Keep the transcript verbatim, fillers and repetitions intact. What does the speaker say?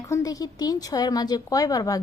এখন দেখি তিন ছয়ের মাঝে কয়বার ভাগ।